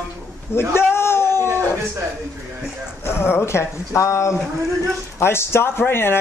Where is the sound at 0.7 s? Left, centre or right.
Left.